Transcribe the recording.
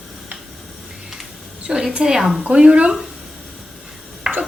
Şöyle tereyağımı koyuyorum. Çok